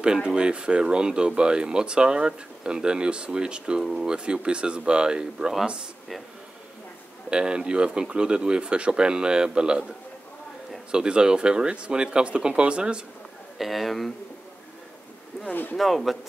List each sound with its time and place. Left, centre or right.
0.0 s speech: centre
7.2 s speech: centre
10.9 s speech: centre
13.6 s speech: centre
15.8 s speech: centre